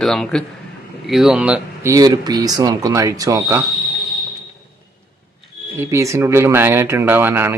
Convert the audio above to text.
നമുക്ക് ഇതൊന്ന് ഈ ഒരു പീസ് നമുക്കൊന്ന് അഴിച്ചു നോക്കാം. ഈ പീസിൻ്റെ ഉള്ളിൽ മാഗ്നറ്റ് ഉണ്ടാവാനാണ്.